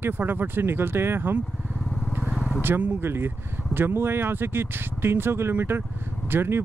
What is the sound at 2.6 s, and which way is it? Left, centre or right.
Speech, right.